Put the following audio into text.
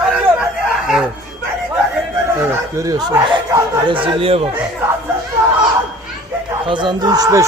Evet. Evet, görüyorsunuz. Rezilliğe bakın. Kazandı 3-5.